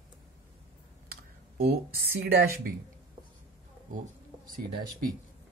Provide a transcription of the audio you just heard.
O C dash B, O C dash B.